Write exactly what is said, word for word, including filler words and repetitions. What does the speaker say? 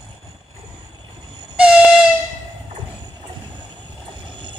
(no speech)